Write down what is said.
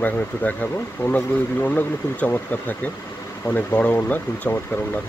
এখন একটু দেখাবো ওড়নাগুলো। ওড়নাগুলো খুবই চমৎকার থাকে, অনেক বড় ওড়না, খুবই চমৎকার ওড়না।